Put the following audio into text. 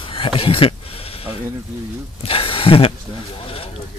I'll interview you.